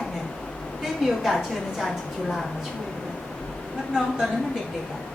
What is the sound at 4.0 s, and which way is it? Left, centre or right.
Speech, centre.